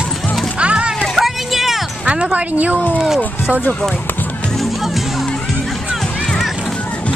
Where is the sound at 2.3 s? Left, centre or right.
Right.